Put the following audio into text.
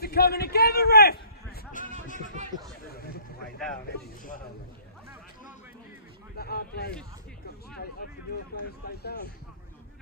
Coming together, ref! Way down, isn't he, as well? That our players got straight up and your players stayed down.